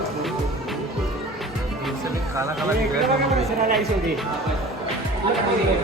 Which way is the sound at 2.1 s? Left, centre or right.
Centre.